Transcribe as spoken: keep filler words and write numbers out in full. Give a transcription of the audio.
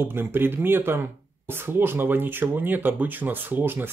Предметом. Сложного ничего нет, обычно сложность.